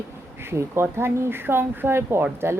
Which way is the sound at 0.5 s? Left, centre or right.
Right.